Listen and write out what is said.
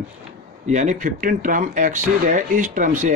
यानी 15 term exceed है इस टर्म से।